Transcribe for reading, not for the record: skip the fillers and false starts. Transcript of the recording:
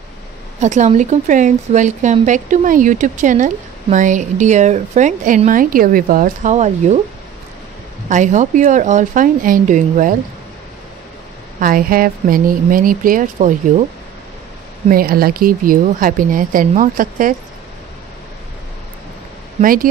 Assalamu alaikum friends, welcome back to my YouTube channel. My dear friends and my dear viewers, how are you? I hope you are all fine and doing well. I have many, many prayers for you. May Allah give you happiness and more success. My dear